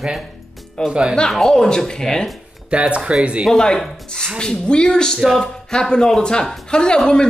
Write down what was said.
Japan? Not all in Japan. Yeah. That's crazy. But like weird stuff happened all the time. How did that woman